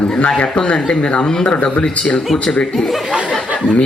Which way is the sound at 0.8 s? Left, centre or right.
Left.